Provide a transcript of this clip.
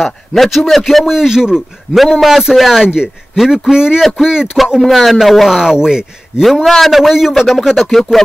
Nacumuye ku yo mu ijuru no mu maso yanjye, ntibikwiriye kwitwa umwana wawe. Uyu mwana we yiyumvagamo ko adakwiye kuba.